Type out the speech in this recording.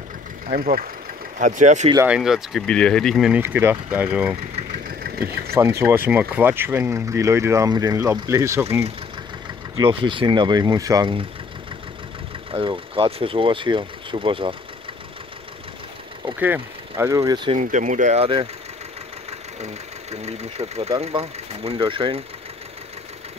Einfach hat sehr viele Einsatzgebiete, hätte ich mir nicht gedacht. Also ich fand sowas immer Quatsch, wenn die Leute da mit den Laubbläser rumgelaufen sind, aber ich muss sagen, also gerade für sowas hier, super Sache. Okay, also wir sind der Mutter Erde und dem lieben Schöpfer dankbar. Wunderschön.